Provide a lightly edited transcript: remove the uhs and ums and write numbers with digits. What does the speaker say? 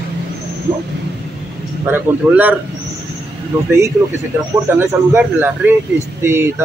¿No? Para controlar los vehículos que se transportan a ese lugar, la red.